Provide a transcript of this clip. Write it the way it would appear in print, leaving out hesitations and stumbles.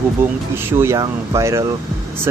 Berhubung isu yang viral.